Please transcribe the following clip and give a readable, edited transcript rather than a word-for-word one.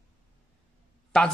大。